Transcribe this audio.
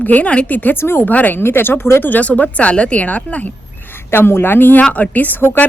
घेईन आणि तिथेच मी उभा राहीन. मी त्याच्या पुढे तुझ्यासोबत चालत येणार नाही. त्या मुलांनी ह्या अटीस होकार.